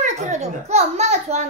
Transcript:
노래 틀어줘. 그 엄마가 좋아하는.